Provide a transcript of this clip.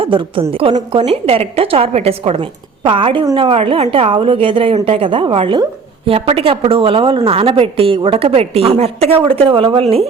దొరుకుతుంది. కొనుక్కొని డైరెక్ట్ చారు పెట్టేసుకోవడమే. పాడి ఉన్నవాళ్ళు అంటే ఆవులు గేదెలు అయి ఉంటాయి కదా, వాళ్ళు ఎప్పటికప్పుడు ఉలవలు నానబెట్టి ఉడకబెట్టి మెత్తగా ఉడికిన ఉలవల్ని